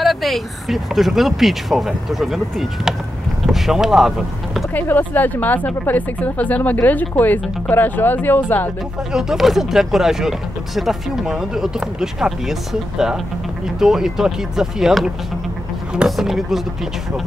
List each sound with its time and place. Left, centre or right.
0.0 s speech: centre
4.7 s a woman's voice: left
9.1 s speech: centre